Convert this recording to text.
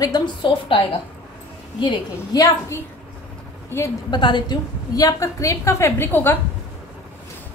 एकदम सॉफ्ट आएगा। ये देखिए, ये आपकी, ये बता देती हूँ, ये आपका क्रेप का फैब्रिक होगा।